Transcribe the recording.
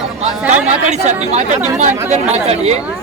ತಾವು ಮಾತಾಡಿ ಸರ್, ನೀವು ಮಾತಾಡಿ, ನಿಮ್ಮ ಹಂತದಲ್ಲಿ ಮಾತಾಡಿ.